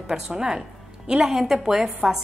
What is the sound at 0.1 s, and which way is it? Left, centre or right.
A woman's voice, centre.